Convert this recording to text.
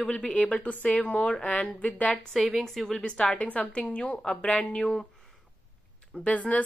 You will be able to save more, and with that savings you will be starting something new, a brand new business.